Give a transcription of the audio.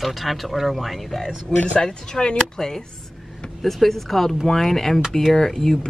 So time to order wine, you guys. We decided to try a new place. This place is called Wine and Beer.